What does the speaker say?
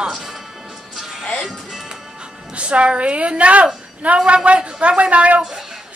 Help? Sorry, no! No, wrong way, Mario!